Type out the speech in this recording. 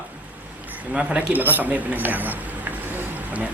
อย่างน้อยภารกิจเราก็สำเร็จเป็นหนึ่งอย่างละ วันเนี้ย